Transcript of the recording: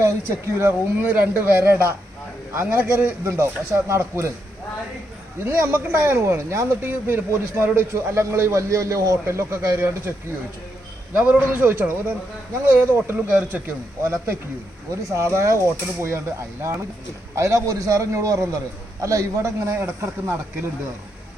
കയറി ചെക്ക് ചെയ്യൂല, റൂമിൽ നിന്ന് രണ്ട് വരട, അങ്ങനെയൊക്കെ ഒരു ഇതുണ്ടാവും. പക്ഷെ നടക്കൂല. ഇന്ന് നമുക്കുണ്ടായ അനുഭവമാണ്. ഞാൻ എന്നിട്ട് ഈ പിന്നെ പോലീസുമാരോട് ചോദിച്ചു, അല്ല നിങ്ങൾ ഈ വലിയ വലിയ ഹോട്ടലിലൊക്കെ കയറിയാണ്ട് ചെക്ക് ചോദിച്ചു. ഞാൻ അവരോടൊന്ന് ചോദിച്ചാണ്, ഒരു ഞങ്ങൾ ഏത് ഹോട്ടലിലും കയറി ചെക്ക് ചെയ്യും, ഒലത്തേക്ക് ചെയ്യും. ഒരു സാധാരണ ഹോട്ടലിൽ പോയാണ്ട് അതിലാ പോലീസുകാരൻ എന്നോട് പറഞ്ഞെന്താ പറയുക, അല്ല ഇവിടെ ഇങ്ങനെ ഇടക്കിടക്ക് നടക്കലുണ്ട് പറഞ്ഞു.